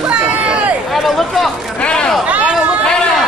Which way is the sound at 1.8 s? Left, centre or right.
Left.